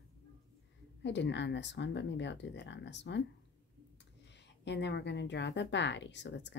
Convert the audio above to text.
I didn't on this one, but maybe I'll do that on this one. And then we're going to draw the body. So that's going